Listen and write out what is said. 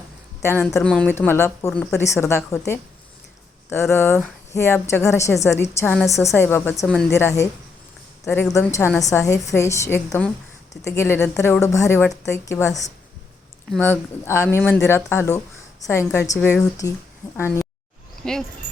त्यानंतर मग मी तुम्हाला पूर्ण परिसर दाखवते. तर हे आमच्या घराशेजारी छान असं साईबाबाचं मंदिर आहे. तर एकदम छान असं आहे, फ्रेश एकदम. तिथे गेल्यानंतर एवढं भारी वाटतं आहे की बास. मग आम्ही मंदिरात आलो, सायंकाळची वेळ होती आणि.